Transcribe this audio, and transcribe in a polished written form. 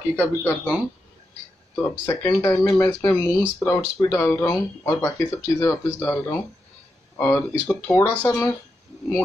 बाकी का भी करता हूँ। तो अब सेकेंड टाइम में मैं इसमें मूंग स्प्राउट्स भी डाल रहा हूँ और बाकी सब चीज़ें वापस डाल रहा हूँ। और इसको थोड़ा सा मैं।